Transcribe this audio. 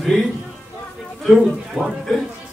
3, 2, 1, hit.